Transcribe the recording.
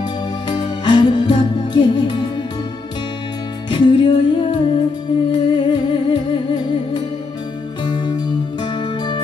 아름답게 그려야 해.